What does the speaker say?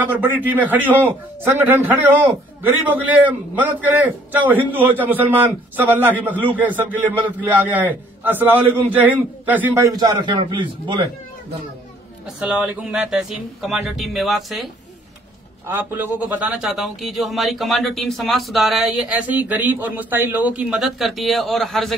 पर बड़ी टीमें खड़ी हों, संगठन खड़े हों, गरीबों के लिए मदद करें, चाहे वो हिंदू हो चाहे मुसलमान, सब अल्लाह की मखलूक है, सबके लिए मदद के लिए आगे आए। अस्सलाम वालेकुम, जय हिंद। तहसीन भाई विचार रखें प्लीज, बोले। अस्सलाम वालेकुम, मैं तहसीन कमांडो टीम मेवात से आप लोगों को बताना चाहता हूं कि जो हमारी कमांडो टीम समाज सुधार है, ये ऐसे ही गरीब और मुस्तहिक लोगों की मदद करती है और हर जगह।